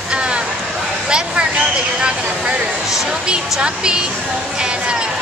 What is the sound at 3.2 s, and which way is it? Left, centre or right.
Speech, centre.